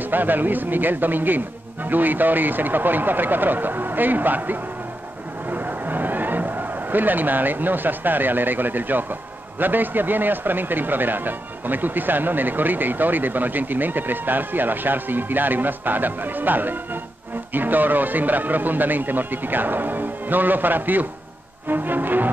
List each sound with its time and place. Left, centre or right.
0.1 s speech: right
5.5 s a sound: right
9.6 s speech: right